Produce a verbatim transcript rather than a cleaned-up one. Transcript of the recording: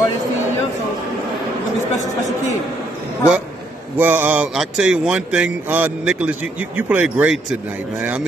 Senior year, so it's gonna be special, special kid. Well, well, uh, I tell you one thing, uh, Nicholas, you, you, you played great tonight, man. I mean.